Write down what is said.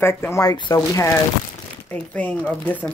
Disinfectant wipes. So we have a thing of disinfectant.